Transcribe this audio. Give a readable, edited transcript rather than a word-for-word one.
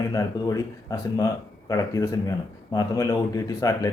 40 കോടി ആ cinema collect ചെയ്ത സിനിമയാണ്. മാത്രമല്ല OTT satellite.